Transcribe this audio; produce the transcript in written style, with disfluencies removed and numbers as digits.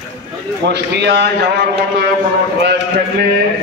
কুষ্টিয়ায় যাওয়ার মতো কোনো ট্রাক থাকলে।